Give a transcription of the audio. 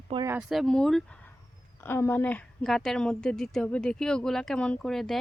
পরে আছে মূল মানে গাতের মধ্যে দিতে হবে। দেখি ওগুলা কেমন করে দেয়।